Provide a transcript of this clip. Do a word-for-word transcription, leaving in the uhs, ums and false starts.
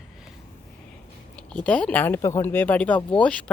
இதை நான் இப்போ கொண்டு போய் வடிவாக வாஷ்.